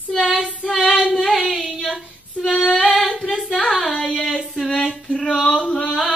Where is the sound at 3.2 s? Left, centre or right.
Centre.